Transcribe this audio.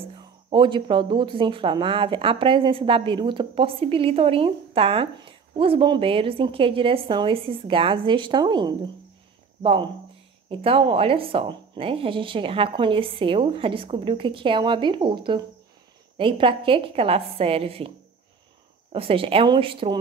Ou de produtos inflamáveis, a presença da biruta possibilita orientar os bombeiros em que direção esses gases estão indo. Bom, então, olha só, né? A gente já conheceu, já descobriu o que que é uma biruta. E para que que ela serve? Ou seja, é um instrumento.